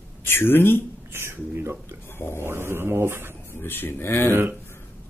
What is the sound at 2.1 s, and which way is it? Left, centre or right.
Speech, left.